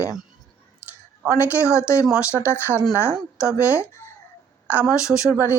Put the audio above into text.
অনেকেই হয়তো এই মশলাটা খান না, তবে আমার শ্বশুরবাড়ি।